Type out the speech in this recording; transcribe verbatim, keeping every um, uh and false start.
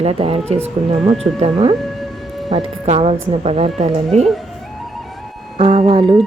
ఎలా తయారు చేసుకుందామో చూద్దామా. వాటికి కావాల్సిన పదార్థాలండి: ఆవాలు.